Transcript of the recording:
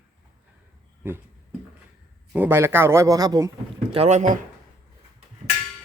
นี่ โอ้ใบละ900พอครับผม900พอ